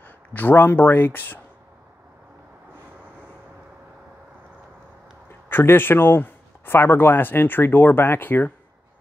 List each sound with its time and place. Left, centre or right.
0.3 s speech: left
5.5 s speech: left